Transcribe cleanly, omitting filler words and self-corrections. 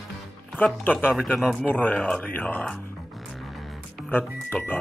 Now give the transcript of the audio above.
Kattokaa, miten on mureaa lihaa. Kattokaa.